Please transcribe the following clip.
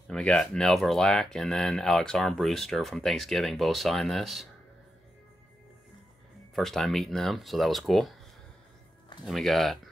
And we got Nell Verlaque and then Alex Armbruster from Thanksgiving both signed this. First time meeting them, so that was cool. And we got